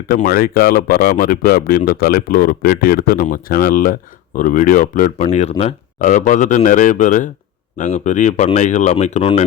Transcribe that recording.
மழைக்கால பராமரிப்பு அப்படின்ற தலைப்பில் ஒரு பேட்டி எடுத்து நம்ம சேனலில் ஒரு வீடியோ அப்லோட் பண்ணியிருந்தேன். அதை பார்த்துட்டு நிறைய பேர் நாங்கள் பெரிய பண்ணைகள் அமைக்கணும்னு.